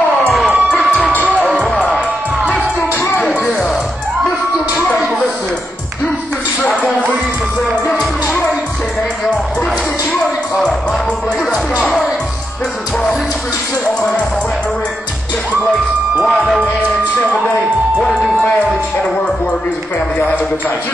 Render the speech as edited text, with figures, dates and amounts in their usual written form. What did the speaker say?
Mr. Blake. Mr. Blake. Yeah. Mr. Blake. Thanks for listening. Houston, I got these for sale. Mr. Blake. It ain't y'all. Mr. Blake. BibleBlake.com. This is Rob Houston, on behalf of Rapper Rick, Mr. Blake, Rhino, and Tim Day. What a new family and the Word for Word Music family. Y'all have a good night.